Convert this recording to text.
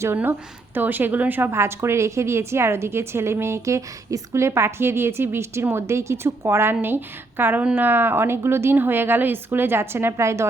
জন্য। তো সেগুলো সব ভাঁজ করে রেখে দিয়েছি। আর ওদিকে ছেলে মেয়েকে স্কুলে পাঠিয়ে দিয়েছি। বৃষ্টির মধ্যেই কিছু করার নেই, কারণ অনেকগুলো দিন হয়ে গেল স্কুলে যাচ্ছে না, প্রায়।